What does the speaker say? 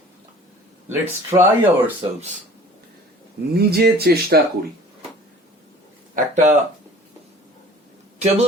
Let's try ourselves. নিজে চেষ্টা করি। একটা টেবল।